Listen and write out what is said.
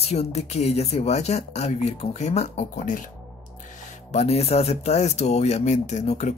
De que ella se vaya a vivir con Gema o con él. Vanessa acepta esto, obviamente, no creo.